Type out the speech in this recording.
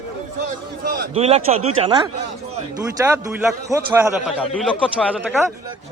2 লাখ 6, দুইটা না? দুইটা 2,06,000 টাকা, 2,06,000 টাকা।